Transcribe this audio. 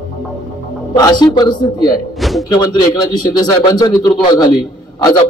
अशी परिस्थिती आहे. मुख्यमंत्री एकनाथजी शिंदे साहेबांच्या नेतृत्वाखाली आज आपण.